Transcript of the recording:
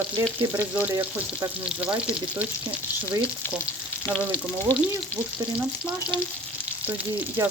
Котлетки, бризолі, як хочете, так називайте, біточки швидко на великому вогні з двох сторін обсмажуємо. Тоді я